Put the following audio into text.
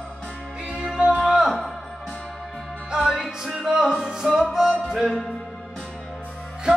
今あいつのそばで。